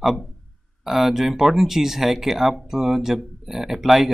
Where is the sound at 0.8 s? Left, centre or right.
Centre.